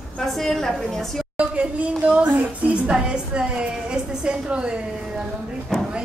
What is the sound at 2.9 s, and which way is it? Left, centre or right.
A woman's voice, centre.